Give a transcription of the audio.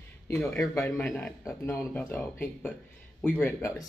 You know, everybody might not have known about the all pink, but we read about it.